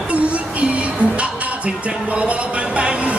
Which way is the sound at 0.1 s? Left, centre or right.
Right.